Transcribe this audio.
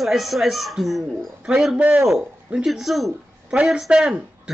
Slash slash tuh, fireball, ninjutsu, fire stand.